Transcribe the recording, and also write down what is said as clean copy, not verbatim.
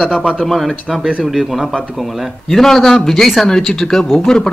கதாபாத்திரமா நினைச்சு தான் பேச வேண்டியிருக்கும்னா பாத்துக்கோங்களேன். இதனாலதான் விஜய் சார் நடிச்சிட்டு இருக்க ஒவ்வொரு படம்.